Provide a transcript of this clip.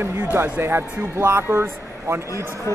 MU does. They have two blockers on each corner.